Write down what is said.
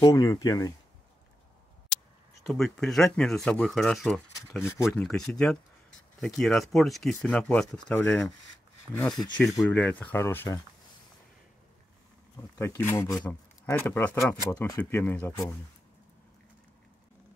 Заполню пеной. Чтобы их прижать между собой хорошо, вот они плотненько сидят. Такие распорочки из пенопласта вставляем. У нас тут щель появляется хорошая. Вот таким образом. А это пространство потом все пеной заполню.